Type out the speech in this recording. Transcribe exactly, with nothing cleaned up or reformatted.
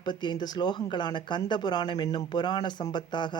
நாற்பத்தி ஐந்து ஸ்லோகங்களான கந்த புராணம் என்னும் புராண சம்பத்தாக.